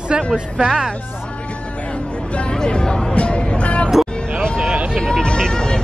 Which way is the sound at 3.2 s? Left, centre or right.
Left.